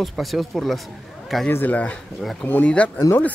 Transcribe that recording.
Paseos por las calles de la comunidad. No les